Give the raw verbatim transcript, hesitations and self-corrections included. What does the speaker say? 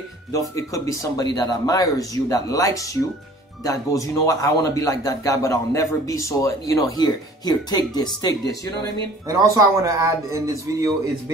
Don't, it could be somebody that admires you, that likes you, that goes, "You know what, I want to be like that guy, but I'll never be. So, you know, here, here, take this, take this." You know what I mean? And also I want to add in this video, it's